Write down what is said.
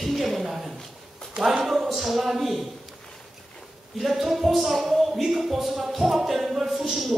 게 뭐냐면 와인버그 살람이 electron force하고 weak force가 통합되는 걸 수식으로.